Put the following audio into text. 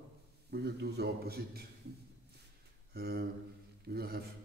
We will do the opposite. We will have